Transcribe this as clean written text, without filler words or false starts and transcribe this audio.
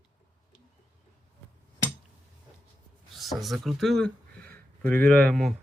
Все, закрутили. Перевіряємо.